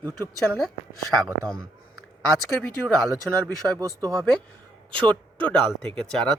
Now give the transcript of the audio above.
YouTube চ্যানেলে স্বাগতম। আজকের ভিডিওর আলোচনার বিষয়বস্তু হবে ছোট্ট ডাল থেকে চারা।